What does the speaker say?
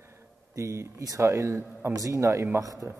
Die Israel am Sinai machte.